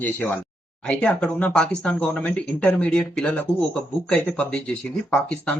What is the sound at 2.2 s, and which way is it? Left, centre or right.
Speech, centre.